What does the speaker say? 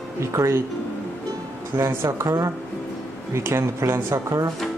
We create plane circle, weekend plane circle.